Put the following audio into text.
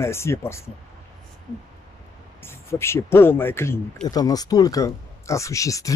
Сепарство. Вообще полная клиника. Это настолько осуществимо.